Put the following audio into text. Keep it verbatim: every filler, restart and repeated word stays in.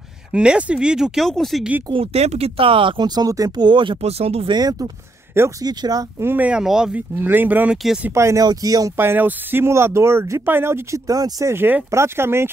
Nesse vídeo, o que eu consegui com o tempo que tá a condição do tempo hoje, a posição do vento, eu consegui tirar cento e sessenta e nove. Lembrando que esse painel aqui é um painel simulador de painel de titã, de C G. Praticamente.